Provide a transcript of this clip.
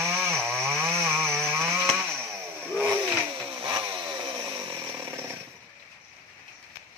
(no speech)